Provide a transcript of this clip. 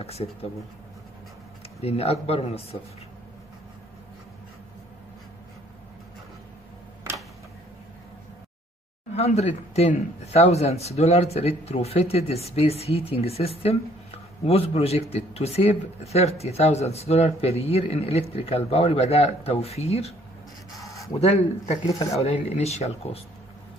Acceptable لأن أكبر من الصفر. $110,000 retrofitted space heating system was projected to save $30,000 per year in electrical power. يبقى ده توفير، وده التكلفة الأولانية، ال initial cost.